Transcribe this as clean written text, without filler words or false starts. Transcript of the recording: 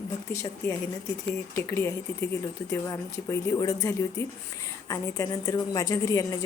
भक्तिशक्ती आहे ना, तिथे एक टेकडी आहे, तिथे गेलो होतो. तेव्हा आमची पहिली ओळख झाली होती. आणि त्यानंतर मग माझ्या घरी यांना.